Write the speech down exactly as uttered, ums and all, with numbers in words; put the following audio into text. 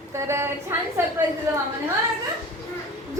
तर छान सरप्राईज दिलं मामाने, हो ना गं?